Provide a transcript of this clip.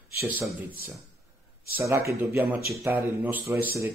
c'è salvezza. Sarà che dobbiamo accettare il nostro essere.